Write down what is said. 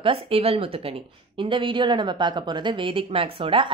இவள் முத்துக்கனி. இந்த வீடியோல நம்ம பார்க்க போறது வேதிக் மேக்ஸோட